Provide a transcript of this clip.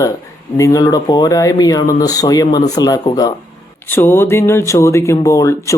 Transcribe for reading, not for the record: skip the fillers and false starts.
നിങ്ങളുടെ പോരായ്മയാണെന്ന് സ്വയം മനസ്സിലാക്കുക. ചോദ്യങ്ങൾ ചോദിക്കുമ്പോൾ.